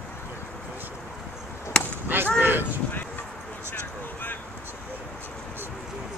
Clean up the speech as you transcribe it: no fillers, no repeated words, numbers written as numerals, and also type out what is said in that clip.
Nice pitch.